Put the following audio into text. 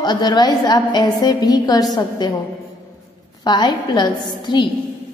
Otherwise आप ऐसे भी कर सकते हो, 5 + 3।